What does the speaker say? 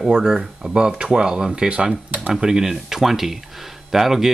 Order above 12. Okay, so I'm putting it in at 20. That'll give